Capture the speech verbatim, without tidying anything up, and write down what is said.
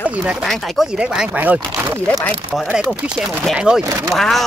Có gì nè các bạn, tại có gì đấy các bạn, bạn ơi, có gì đấy bạn. Rồi ở đây có một chiếc xe màu vàng ơi. Wow.